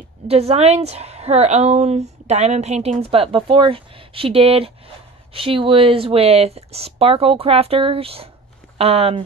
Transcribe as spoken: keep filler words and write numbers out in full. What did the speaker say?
Designs her own diamond paintings, but before she did, she was with Sparkle Crafters. Um,